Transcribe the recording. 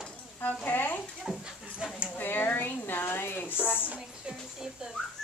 Okay. Very nice. Make sure, see if the.